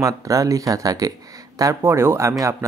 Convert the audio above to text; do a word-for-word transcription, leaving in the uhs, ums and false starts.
মাত্রা লেখা থাকে। তারপরেও আমি আপনার।